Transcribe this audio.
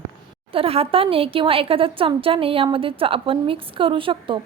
तर हाताने किंवा एखाद्या चमच्याने यामध्ये आपण मिक्स करू शकतो.